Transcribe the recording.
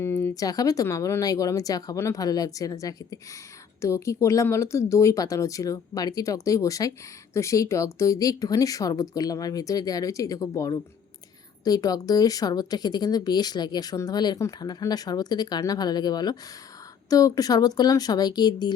চা খাবে তো? মা বললো না, এই গরমে চা খাবো না, ভালো লাগছে না চা খেতে। তো কী করলাম বলো তো, দই পাতানো ছিল, বাড়িতে টক দই বসাই, তো সেই টক দই দিয়ে একটুখানি শরবত করলাম। আর ভেতরে দেওয়া রয়েছে এই দেখো বরফ। তো এই টক দইয়ের শরবতটা খেতে কিন্তু বেশ লাগে, আর সন্ধ্যাবেলা এরকম ঠান্ডা ঠান্ডা শরবত খেতে কার না ভালো লাগে বলো। তো একটু শরবত করলাম, সবাইকে দিলাম।